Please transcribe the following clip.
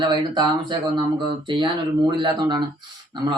വൈകിട്ട് താമസിച്ചൊക്കെ വന്ന് നമുക്ക് ചെയ്യാനൊരു മൂഡില്ലാത്തതുകൊണ്ടാണ് നമ്മൾ.